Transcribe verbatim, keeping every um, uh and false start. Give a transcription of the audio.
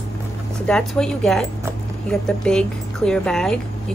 So that's what you get. You get the big clear bag. You